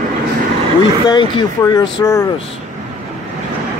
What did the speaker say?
We thank you for your service.